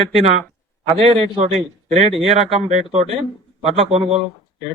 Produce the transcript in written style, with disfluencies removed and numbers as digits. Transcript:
ఎత్తిన అదే రేటు తోటి, గ్రేడ్ ఏ రకం రేటు తోటి వడ్ల కొనుగోలు చేయడం.